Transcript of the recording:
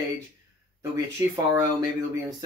There'll be a chief RO, maybe there'll be an